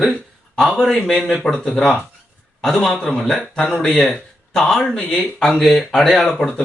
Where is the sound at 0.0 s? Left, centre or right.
Centre.